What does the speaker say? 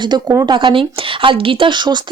তো কোনো টাকা নেই। আর গীতার স্বস্তি।